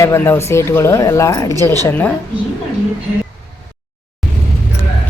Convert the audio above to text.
ಬಂದವು ಸೀಟ್ಗಳು ಎಲ್ಲ ಅಡ್ಜಸ್ಟೇಷನ್.